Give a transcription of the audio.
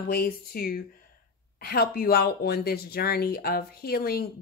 Ways to help you out on this journey of healing.